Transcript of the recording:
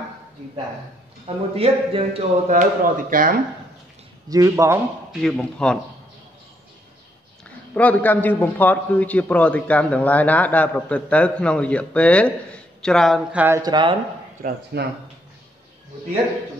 យឺតដែរ។ ហើយមួយទៀតយើងចូលទៅប្រតិកម្មយឺតបំផុត។ ប្រតិកម្មយឺតបំផុតគឺជាប្រតិកម្មទាំងឡាយណាដែលប្រព្រឹត្តទៅក្នុងរយៈពេលច្រើនខែច្រើនឆ្នាំ។ មួយទៀត។